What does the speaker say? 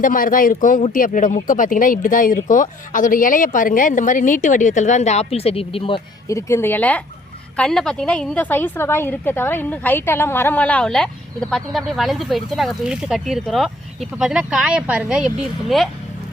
இந்த மாதிரி தான் இருக்கும். ஊட்டி ஆப்பிளோட முக்கை பார்த்தீங்கன்னா இப்படி தான் இருக்கும். அதோட இலையை பாருங்கள், இந்த மாதிரி நீட்டு வடிவத்தில் தான் இந்த ஆப்பிள் செடி இப்படி இருக்குது. இந்த இலை கண்ணை பார்த்தீங்கன்னா இந்த சைஸில் தான் இருக்கே தவிர இன்னும் ஹைட்டெல்லாம் மரமெல்லாம் ஆகல. இது பார்த்தீங்கன்னா அப்படியே வளைஞ்சு போயிடுச்சு. நாங்கள் இப்போ இழுத்து கட்டியிருக்கிறோம். இப்போ பார்த்தீங்கன்னா காயை பாருங்கள் எப்படி இருக்குன்னு.